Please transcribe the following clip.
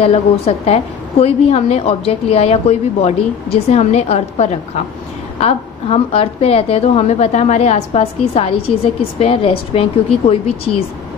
अलग हो सकता है। कोई भी हमने ऑब्जेक्ट लिया या कोई भी बॉडी जिसे हमने अर्थ पर रखा, अब हम अर्थ पे रहते हैं तो हमें पता है हमारे आसपास की सारी चीज़ें किस पे हैं, रेस्ट पे हैं, क्योंकि कोई भी चीज़।